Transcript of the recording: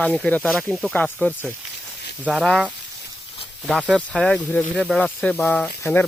পানি করে তারা কিন্তু কাজ করছে। যারা গাছের ছায়ায় ঘুরে ঘুরে বেড়াচ্ছে বা ফ্যানের।